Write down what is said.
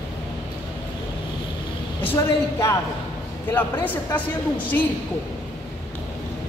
Eso es delicado, que la prensa está haciendo un circo.